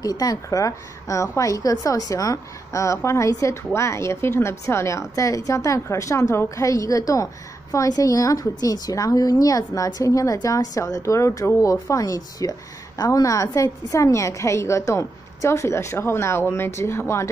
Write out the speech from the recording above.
给蛋壳画一个造型，画上一些图案，也非常的漂亮。再将蛋壳上头开一个洞，放一些营养土进去，然后用镊子呢轻轻的将小的多肉植物放进去，然后呢在下面开一个洞。浇水的时候呢，我们只往这。